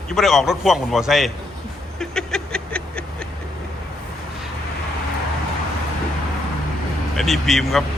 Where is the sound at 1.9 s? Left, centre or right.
Centre.